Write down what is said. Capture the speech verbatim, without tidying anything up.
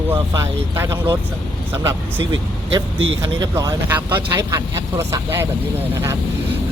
ตัวไฟใต้ท้องรถสำหรับ Civic FD คันนี้เรียบร้อยนะครับ ก็ใช้ผ่านแอปโทรศัพท์ได้แบบนี้เลยนะครับ